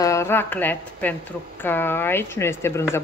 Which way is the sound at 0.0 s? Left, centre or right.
Centre.